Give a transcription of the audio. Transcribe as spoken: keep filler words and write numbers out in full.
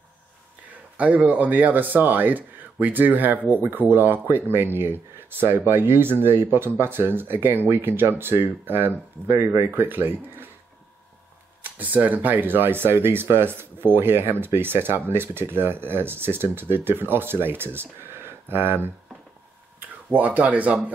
Over on the other side, we do have what we call our quick menu. So by using the bottom buttons, again, we can jump to um, very, very quickly to certain pages. I so these first four here happen to be set up in this particular uh, system to the different oscillators. Um, what I've done is I'm,